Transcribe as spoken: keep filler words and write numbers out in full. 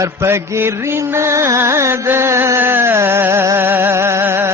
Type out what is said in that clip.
Sarpagirinatha.